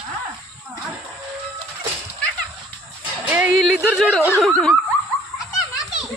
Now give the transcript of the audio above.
ఏ వీళ్ళిద్దరు చూడు.